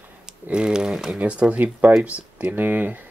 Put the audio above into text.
En estos heat pipes tiene